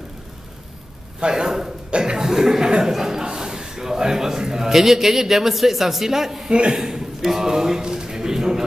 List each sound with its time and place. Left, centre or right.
1.2 s a man's voice: centre
1.9 s cough: right
2.1 s chuckle: centre
2.8 s a man's voice: centre